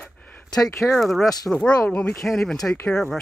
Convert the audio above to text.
take care of the rest of the world when we can't even take care of